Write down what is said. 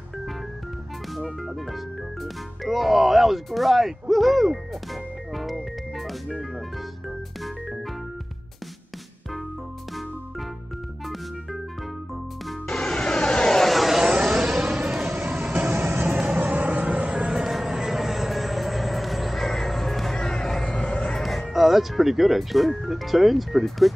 Oh, I think I... Oh, that was great! Woohoo! Oh, my goodness. Oh, that's pretty good actually. It turns pretty quick.